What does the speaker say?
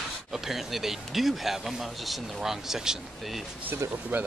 Apparently they do have them. I was just in the wrong section. They said they're over by the